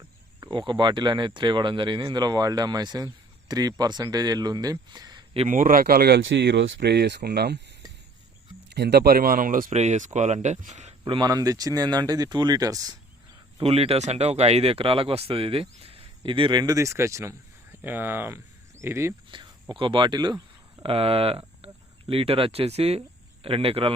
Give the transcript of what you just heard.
ఒక బాటిల్ అనేది తేవడం జరిగింది. ఇందులో వాల్డామైసిన్ 3% ఎల్ ఉంది. ఈ మూడు రకాలు కలిసి ఈరోజు స్ప్రే చేసుకుందాం. ఎంత పరిమాణంలో స్ప్రే చేసుకోవాలంటే, ఇప్పుడు మనం తెచ్చింది ఏంటంటే ఇది 2 లీటర్స్. 2 లీటర్స్ అంటే ఒక 5 ఎకరాలకు వస్తుంది ఇది. ఇది రెండు తీసుకొచ్చినాం. ఇది ఒక బాటిల్ లీటర్ వచ్చేసి 2 ఎకరాల.